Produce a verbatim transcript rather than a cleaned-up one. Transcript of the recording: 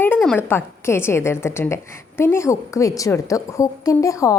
നമ്മൾ പക്കേ ചെയ്തെടുത്തിട്ടുണ്ട്. പിന്നെ ഹുക്ക് വെച്ച് കൊടുത്തു. ഹുക്കിന്റെ ഹോ.